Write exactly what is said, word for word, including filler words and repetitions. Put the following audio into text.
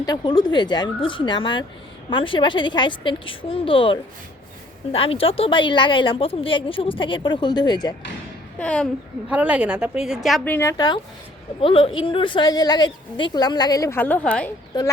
হলুদ হয়ে যায়, আমি বুঝি না। আমার মানুষের বাসায় দেখি আইস প্ল্যান্ট কি সুন্দর, কিন্তু আমি যতবারই লাগাইলাম প্রথম দুই একদিন সবুজ থাকে, এরপরে হলদে হয়ে যায়, ভালো লাগে না। তারপরে এই যে জাবরিনাটাও বললো ইনডোর সয়েলে লাগাই, দেখলাম লাগাইলে ভালো হয়, তো।